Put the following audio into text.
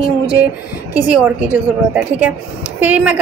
मुझे किसी और की जो ज़रूरत है, ठीक है। फिर मैं।